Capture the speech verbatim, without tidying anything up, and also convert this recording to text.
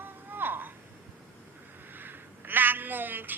นางงง